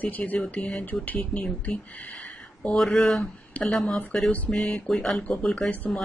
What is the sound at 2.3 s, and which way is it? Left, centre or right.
Speech, centre.